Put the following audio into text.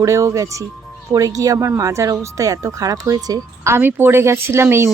পড়েও গেছি। পড়ে গিয়ে আমার মাজার অবস্থা এত খারাপ হয়েছে। আমি পড়ে গেছিলাম এই।